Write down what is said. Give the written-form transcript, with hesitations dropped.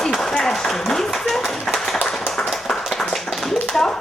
Перше місце і став.